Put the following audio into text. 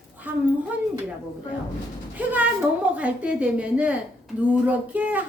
황혼이라고 그래요. 해가 넘어갈 때 되면은 누렇게.